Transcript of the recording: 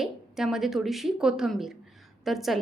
त्यामध्ये थोडीशी कोथिंबीर. तर चला.